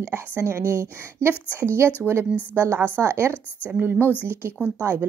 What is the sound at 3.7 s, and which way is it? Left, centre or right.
Speech, right.